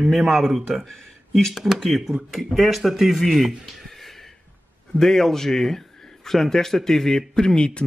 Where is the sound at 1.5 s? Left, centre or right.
Centre.